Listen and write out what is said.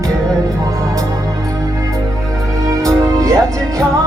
เกินพอ อยากจะขอ